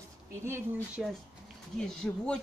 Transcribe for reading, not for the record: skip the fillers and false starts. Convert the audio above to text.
Переднюю часть, здесь живот.